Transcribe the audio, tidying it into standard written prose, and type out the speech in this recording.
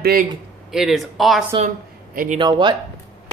Big. It is awesome. And you know what?